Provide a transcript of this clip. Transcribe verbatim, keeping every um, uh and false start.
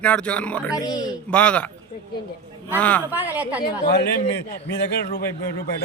పెట్టినాడు జగన్మోహన్ రెడ్డి బాగా. ఆ. బాగా లేస్తుంది. వాళ్ళేం మీ- మీ దగ్గర రూపాయి రూపాయి.